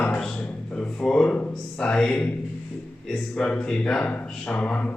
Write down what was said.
আসে। তাহলে 4 sine square theta সমান।